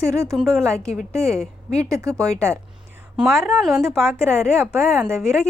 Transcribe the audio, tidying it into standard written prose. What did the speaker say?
சிறு துண்டுகளாக்கி விட்டு வீட்டுக்கு போயிட்டார். மறுநாள் வந்து பார்க்குறாரு. அப்போ அந்த விறகு.